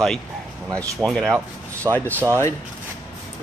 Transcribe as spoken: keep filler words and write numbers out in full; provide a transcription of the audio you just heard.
Tight, and I swung it out side to side.